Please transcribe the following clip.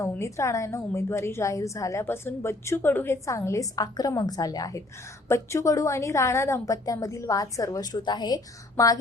नवनीत राणा यांना उमेदवारी जाहीर झाल्यापासून बच्चू कडू हे चांगलेच आक्रमक झाले आहेत. बच्चू कडू आणि राणा दाम्पत्यामधील वाद सर्वश्रुत आहे. मागील.